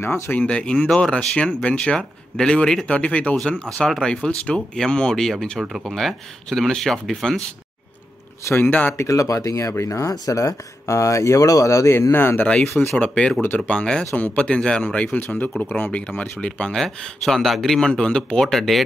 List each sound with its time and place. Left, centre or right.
0.0 s speech: left
0.4 s speech: centre
2.9 s speech: left
8.5 s speech: left
8.9 s speech: left
12.1 s speech: left
13.0 s speech: centre
15.1 s speech: left; by 18.8 s centre